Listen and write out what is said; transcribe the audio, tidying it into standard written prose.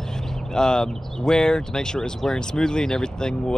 wear to make sure it was wearing smoothly and everything